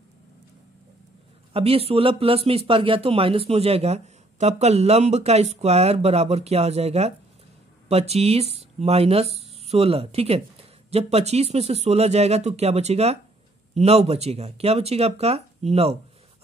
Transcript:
अब ये 16 प्लस में इस पार गया तो माइनस में हो जाएगा, तो आपका लंब का स्क्वायर बराबर क्या हो जाएगा, 25 माइनस 16, ठीक है। जब 25 में से 16 जाएगा तो क्या बचेगा, 9 बचेगा। क्या बचेगा आपका, 9।